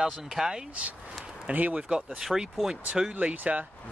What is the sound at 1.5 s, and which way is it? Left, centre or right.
Speech, right.